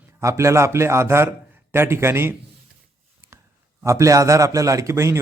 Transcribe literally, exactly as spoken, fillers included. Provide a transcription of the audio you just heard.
आपल्याला आपले आधार त्या ठिकाणी आपले आधार आपल्या लाडकी बहीण.